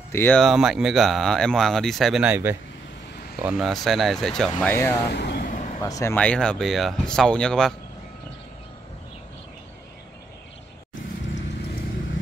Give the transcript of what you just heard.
Tí Mạnh với cả em Hoàng đi xe bên này về. Còn xe này sẽ chở máy và xe máy là về sau nhé các bác.